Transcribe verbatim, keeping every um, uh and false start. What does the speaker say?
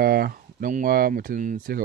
Dan uwa mutum sai ka.